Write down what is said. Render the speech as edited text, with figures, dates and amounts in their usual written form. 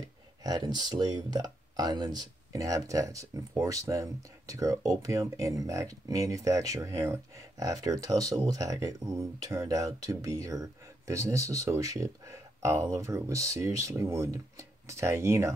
had enslaved the island's inhabitants and forced them to grow opium and manufacture heroin. After a tussle with Hackett, who turned out to be her business associate, Oliver was seriously wounded. The Taíno.